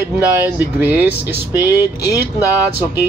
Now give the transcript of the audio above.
9 degrees, speed 8 knots, okay.